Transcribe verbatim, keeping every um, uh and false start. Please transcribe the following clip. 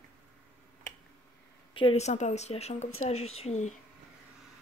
Puis elle est sympa aussi la chambre, comme ça je suis...